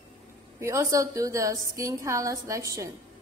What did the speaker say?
We also do the skin color selection.